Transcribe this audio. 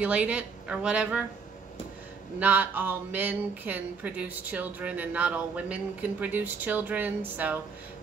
it or whatever. Not all men can produce children and not all women can produce children, so.